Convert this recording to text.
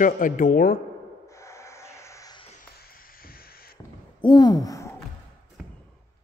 Shut a door. Ooh.